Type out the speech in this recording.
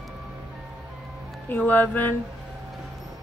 11.